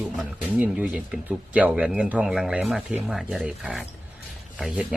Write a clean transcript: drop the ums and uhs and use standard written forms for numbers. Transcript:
มั่นขวัญยืน อยู่เย็นเป็นสุข แก้วแหวนเงินทองหลั่งไหลมาเทมาอย่าได้ขาด ไปเฮ็ดหยัง